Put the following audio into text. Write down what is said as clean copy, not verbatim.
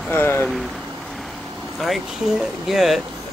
I can't get